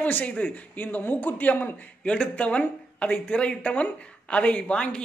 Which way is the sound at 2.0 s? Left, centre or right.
Left.